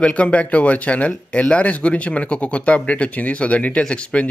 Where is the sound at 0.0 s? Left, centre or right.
Left.